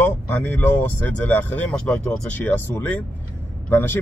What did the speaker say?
לא, אני לא עושה את זה לאחרים, מה שלא הייתי רוצה שיעשו לי. ואנשים